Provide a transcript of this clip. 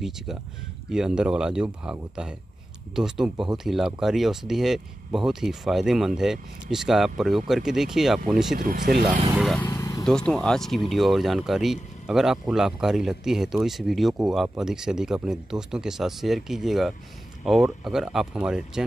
बीच का ये अंदर वाला जो भाग होता है। दोस्तों बहुत ही लाभकारी औषधि है, बहुत ही फ़ायदेमंद है। इसका आप प्रयोग करके देखिए, आपको निश्चित रूप से लाभ मिलेगा। दोस्तों आज की वीडियो और जानकारी अगर आपको लाभकारी लगती है तो इस वीडियो को आप अधिक से अधिक अपने दोस्तों के साथ शेयर कीजिएगा और अगर आप हमारे चैनल।